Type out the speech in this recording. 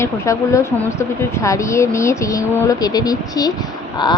খোসাগুলো সমস্ত কিছু ছাড়িয়ে নিয়ে চিকেনগুলো কেটে নিচ্ছি।